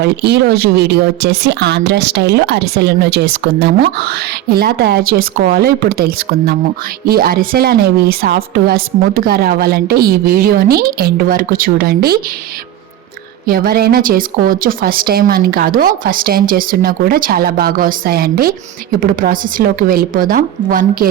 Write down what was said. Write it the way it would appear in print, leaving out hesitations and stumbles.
ఈరోజు వీడియో వచ్చేసి ఆంధ్ర స్టైల్లో అరిసెలను చేసుకుందాము. ఎలా తయారు చేసుకోవాలో ఇప్పుడు తెలుసుకుందాము. ఈ అరిసెలు అనేవి సాఫ్ట్గా స్మూత్గా రావాలంటే ఈ వీడియోని ఎండ్ వరకు చూడండి. ఎవరైనా చేసుకోవచ్చు, ఫస్ట్ టైం అని కాదు, ఫస్ట్ టైం చేస్తున్నా కూడా చాలా బాగా వస్తాయండి. ఇప్పుడు ప్రాసెస్లోకి వెళ్ళిపోదాం. 1 kg.